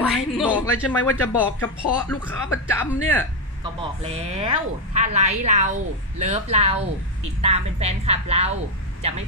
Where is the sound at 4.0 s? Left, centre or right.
Centre.